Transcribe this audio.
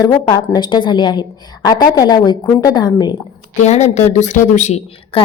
सर्व पाप नष्ट झाले आहेत. आता त्याला वैकुंठ धाम मिळेल. त्यानंतर दुसऱ्या दिवशी.